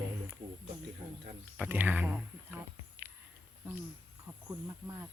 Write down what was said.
หลวงปู่ปฏิหารย์ท่าน ปาฏิหาริย์ พิทักษ์ ขอบคุณมากๆ